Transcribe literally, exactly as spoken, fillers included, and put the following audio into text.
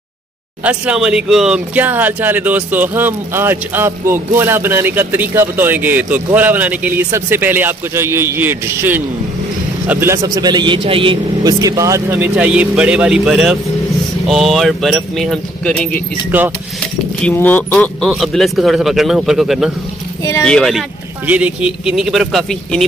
अस्सलाम वालेकुम, क्या हाल चाल है दोस्तों। हम आज आपको गोला बनाने का तरीका बताएंगे। तो गोला बनाने के लिए सबसे पहले आपको चाहिए ये डिशन। अब्दुल्ला सबसे पहले ये चाहिए, उसके बाद हमें चाहिए बड़े वाली बर्फ़, और बर्फ़ में हम करेंगे इसका कीमा। अब्दुल्ला इसको थोड़ा सा पकड़ना, ऊपर को करना। ये वाली, ये देखिए कितनी की बर्फ़ काफ़ी इन्हीं।